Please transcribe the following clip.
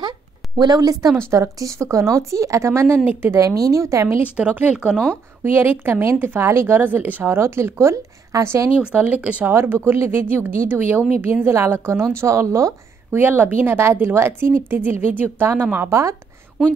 ولو لسه ما اشتركتيش في قناتي أتمنى انك تدعميني وتعملي اشتراك للقناة، ويا ريت كمان تفعلي جرس الإشعارات للكل عشان يوصلك اشعار بكل فيديو جديد ويومي بينزل على القناة ان شاء الله. ويلا بينا بقى دلوقتي نبتدي الفيديو بتاعنا مع بعض.